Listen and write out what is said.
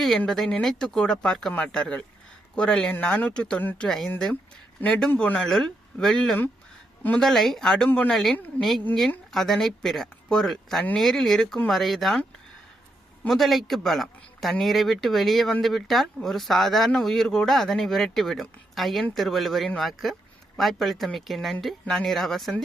என்பதை நினைத்து கூட பார்க்க மாட்டார்கள். குறள் எண் 495. நெடும்புனலுள் வெல்லும் முதலை அடும்புனலின் நீங்கின் அதனைப் பிற. பொருள்: தண்ணீரில் இருக்கும் வரைதான் முதலைக்கு பலம். தண்ணீரை விட்டு வெளியே வந்துவிட்டால் ஒரு சாதாரண உயிர் கூட அதனை விரட்டிவிடும். ஐயன் திருவள்ளுவரின் வாக்கு. வாய்ப்பளித்தமைக்கு நன்றி. நான் இரா வசந்தி.